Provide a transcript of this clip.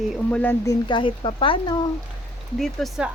Umulan din kahit papano dito sa